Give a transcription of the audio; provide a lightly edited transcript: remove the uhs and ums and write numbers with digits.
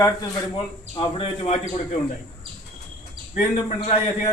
അധികാരത്തിൽ വരുമ്പോൾ അഫിഡവിറ്റ് മാറ്റി കൊടുക്കുകയുണ്ടായി. വീണ്ടും പിണറായി.